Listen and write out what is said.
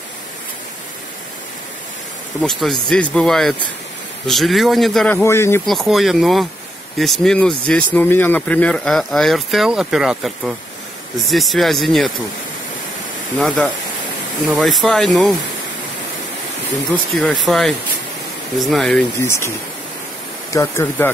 Потому что здесь бывает жилье недорогое, неплохое, но есть минус здесь. Но у меня, например, Airtel оператор, то здесь связи нету. Надо на Wi-Fi, ну, индусский Wi-Fi, не знаю, индийский. Как когда.